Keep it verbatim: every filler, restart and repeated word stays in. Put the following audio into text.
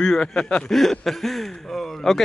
Muur. Oké.